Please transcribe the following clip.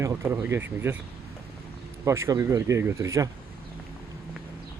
O tarafa geçmeyeceğiz. Başka bir bölgeye götüreceğim.